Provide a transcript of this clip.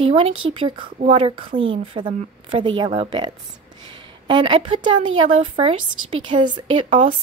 You want to keep your water clean for the yellow bits. And I put down the yellow first because it also